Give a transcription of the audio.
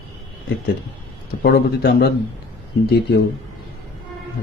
ইত্যাদি। তো পরবর্তীতে আমরা দ্বিতীয়।